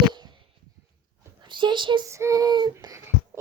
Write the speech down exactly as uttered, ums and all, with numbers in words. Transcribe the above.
Yaşasın.